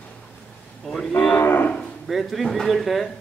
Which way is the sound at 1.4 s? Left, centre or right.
Left.